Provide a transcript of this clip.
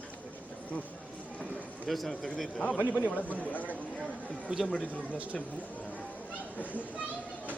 ದೇವಸ್ಥಾನ ತೆಗೆದೈತೆ. ಹಾಂ, ಬನ್ನಿ ಬನ್ನಿ, ಒಳಗೆ ಬನ್ನಿ. ಇಲ್ಲಿ ಪೂಜೆ ಮಾಡಿದ್ರು ಲಾಸ್ಟ್ ಟೈಮು.